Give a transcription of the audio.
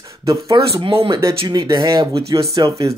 The first moment that you need to have with yourself is